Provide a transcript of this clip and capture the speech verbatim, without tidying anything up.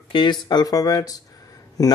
case alphabets,